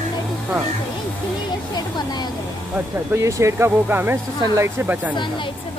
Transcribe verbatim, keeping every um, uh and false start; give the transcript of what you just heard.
हाँ। इसके लिए ये शेड बनाया गया है। अच्छा, तो ये शेड का वो काम है सनलाइट से बचाने का। सनलाइट से।